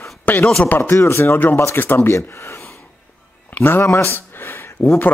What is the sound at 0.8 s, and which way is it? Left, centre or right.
Speech, left.